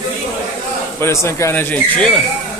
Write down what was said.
Parecendo que é na Argentina.